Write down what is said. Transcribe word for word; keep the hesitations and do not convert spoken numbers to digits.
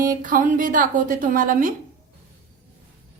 खाऊन बी दाखवते तुम्हाला मी.